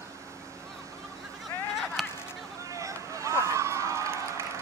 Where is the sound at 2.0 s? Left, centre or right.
Centre.